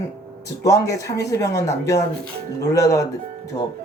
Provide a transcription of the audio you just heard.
또 한 개 참이슬병은 남겨 놀라다가 저.